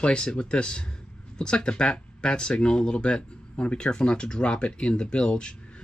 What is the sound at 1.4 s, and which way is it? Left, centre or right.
Speech, left.